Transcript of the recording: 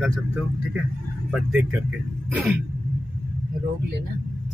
निकाल सकते हो, ठीक है, बट देख करके। रोक लेना।